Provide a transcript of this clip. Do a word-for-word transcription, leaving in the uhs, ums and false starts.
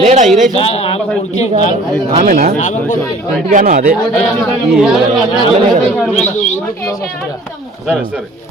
లేడా ఈరేష్? ఆమెనా? ఇంటికానో అదే ఈ ఆమెనే కదా. సరే సరే.